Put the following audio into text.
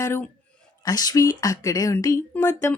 అశ్వి అక్కడే ఉండి మొత్తం.